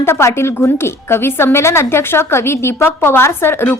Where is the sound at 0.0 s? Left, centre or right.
Left.